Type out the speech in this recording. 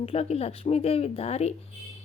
ఇంట్లోకి లక్ష్మీదేవి దారి.